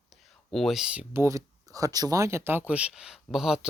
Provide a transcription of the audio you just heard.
Ось, бо від харчування також багато.